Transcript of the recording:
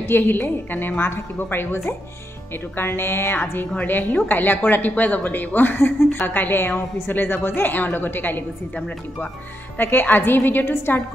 আহিলে, সেইকাৰণে মা থাকিব পাৰিব যে, সেইটো কাৰণে আজি ঘৰলৈ আহিলোঁ। কাইলৈ আকৌ ৰাতিপুৱাই যাব লাগিব। কাইলৈ এওঁ অফিচলৈ যাব যে, এওঁৰ লগতে কাইলৈ গুচি যাম ৰাতিপুৱা। তাকে আজিৰ ভিডিঅ'টো ষ্টাৰ্ট।